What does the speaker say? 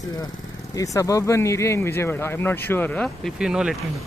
A suburban area in Vijayawada. I'm not sure. If you know, let me know.